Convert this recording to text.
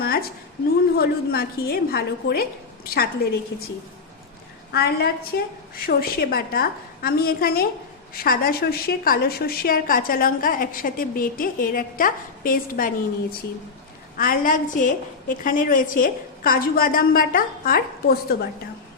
মাছ নুন হলুদ মাখিয়ে ভালো করে সাঁতলে রেখেছি। আর লাগছে সর্ষে বাটা। আমি এখানে সাদা সর্ষে, কালো সর্ষে আর কাঁচা লঙ্কা একসাথে বেটে এর একটা পেস্ট বানিয়ে নিয়েছি। আর লাগছে এখানে রয়েছে কাজু বাদাম বাটা আর পোস্ত বাটা।